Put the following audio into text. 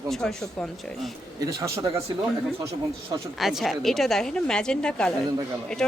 650। এটা 700 টাকা ছিল, এখন 650, 650। আচ্ছা, এটা দেখেন, ম্যাজেন্টা কালার। এটা।